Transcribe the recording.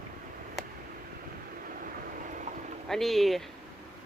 อันนี้